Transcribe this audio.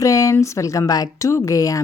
Friends, welcome back to Geya.